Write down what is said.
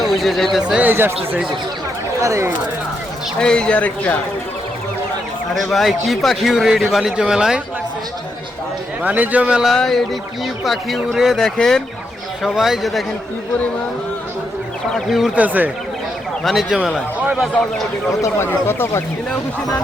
ওই যে যাইতেছে, এই যে আসতেছে, এই যে, আরে এই যে আরেকটা। আরে ভাই, কি পাখি উড়ে এটি বাণিজ্য মেলায়? বাণিজ্য মেলায় এটি কি পাখি উড়ে দেখেন সবাই, যে দেখেন কি পরিমাণ পাখি উড়তেছে বাণিজ্য মেলায়। কত পাখি, কত পাখি।